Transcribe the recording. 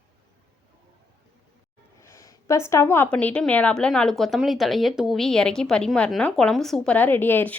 இப்போ stove off பண்ணிவிட்டு மேலாப்பில் 4 கொத்தமல்லி தலையை தூவி இறக்கி பரிமாறினா குழம்பு சூப்பராக ரெடி ஆயிடுச்சு.